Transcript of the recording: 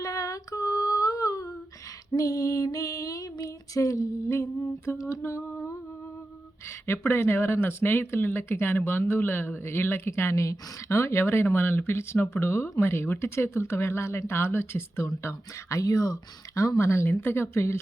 నేనేమి చెల్లింతును. ఎప్పుడైనా ఎవరన్నా స్నేహితుల ఇళ్ళకి కానీ, బంధువుల ఇళ్ళకి కానీ ఎవరైనా మనల్ని పిలిచినప్పుడు మరి ఉట్టి చేతులతో వెళ్ళాలంటే ఆలోచిస్తూ ఉంటాం. అయ్యో! మనల్ని ఇంతగా